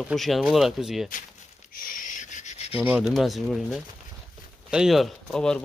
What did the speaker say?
Qo'shgani bo'lar kuzga. Jonivor dumbasini ko'ringlar. Tayyor, olib borib.